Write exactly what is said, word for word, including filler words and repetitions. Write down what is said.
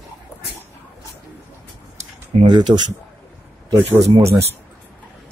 Но для того, чтобы дать возможность.